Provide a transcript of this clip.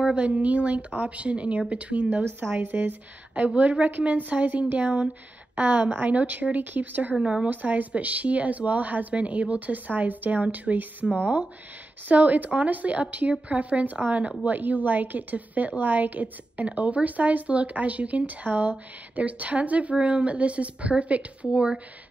Of a knee length option and you're between those sizes, I would recommend sizing down. I know Charity keeps to her normal size, but she as well has been able to size down to a small. So it's honestly up to your preference on what you like it to fit like. It's an oversized look, as you can tell. There's tons of room. This is perfect for